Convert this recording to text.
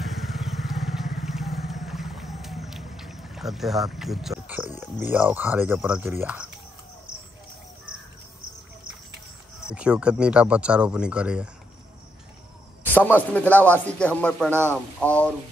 कते हाथ तेज बिया उखाड़े के प्रक्रिया। देखियो कितनी टा बच्चा रोपनी करैया। समस्त मिथिलावासी के हमर प्रणाम। और।